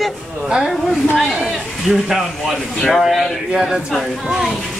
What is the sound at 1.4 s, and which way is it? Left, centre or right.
Speech, centre.